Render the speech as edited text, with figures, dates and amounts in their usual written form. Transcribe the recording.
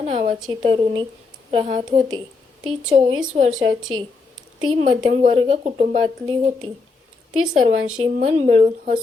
नावाची तरुणी राहत होती. ती 24 वर्षाची. ती मध्यमवर्गीय कुटुंबातली होती. ती सर्वांशी मनमिळवून.